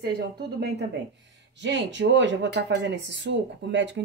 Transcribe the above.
Sejam tudo bem também. Gente, hoje eu vou estar fazendo esse suco pro médico.